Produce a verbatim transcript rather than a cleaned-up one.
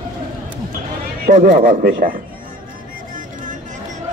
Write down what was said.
بازی آغاز می‌شه.